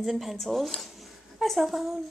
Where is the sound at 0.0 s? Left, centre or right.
Centre.